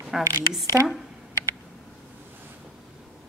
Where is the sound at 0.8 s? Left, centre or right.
Right.